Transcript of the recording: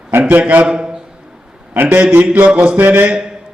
అంతేకాదు, అంటే దీంట్లోకి వస్తేనే